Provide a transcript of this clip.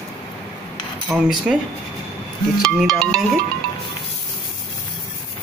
हम इसमें ये चीनी डाल देंगे।